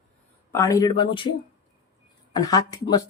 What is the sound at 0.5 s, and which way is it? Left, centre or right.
Speech, centre.